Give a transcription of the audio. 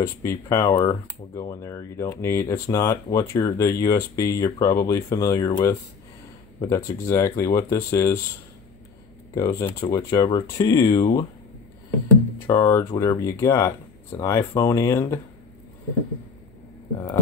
USB power will go in there. You don't need, it's not what the USB you're probably familiar with, but that's exactly what this is. Goes into whichever to charge whatever you got. It's an iPhone end.